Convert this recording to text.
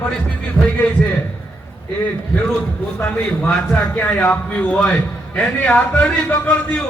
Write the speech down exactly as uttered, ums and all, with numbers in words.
પરિસ્થિતિ થઈ ગઈ છે. એ ખેડૂત પોતાની વાચા ક્યાંય આપવી હોય, એની આતરડી કકળતી.